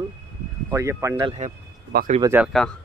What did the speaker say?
और ये पंडल है बाकरी बाज़ार का।